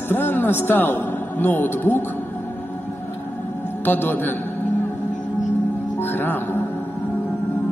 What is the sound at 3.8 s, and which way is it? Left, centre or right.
Speech, left.